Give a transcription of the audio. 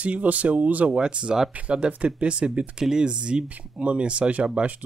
Se você usa o WhatsApp, já deve ter percebido que ele exibe uma mensagem abaixo.